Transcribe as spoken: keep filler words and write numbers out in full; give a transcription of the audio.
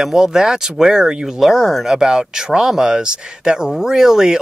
Well, that's where you learn about traumas that really